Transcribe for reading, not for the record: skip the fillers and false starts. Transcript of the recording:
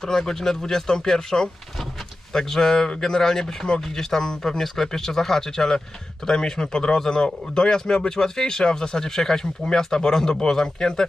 Na godzinę 21. Także generalnie byśmy mogli gdzieś tam pewnie sklep jeszcze zahaczyć, ale tutaj mieliśmy po drodze, no dojazd miał być łatwiejszy, a w zasadzie przejechaliśmy pół miasta, bo rondo było zamknięte.